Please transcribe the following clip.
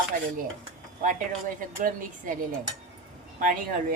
आलेली आहे. वाटण वगैरे सगळं मिक्स झालेलं आहे. पाणी घालूया.